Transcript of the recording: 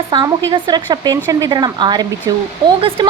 സാമൂഹിക സുരക്ഷ പെൻഷൻ വിതരണം ആരംഭിച്ചു. ഓഗസ്റ്റ്.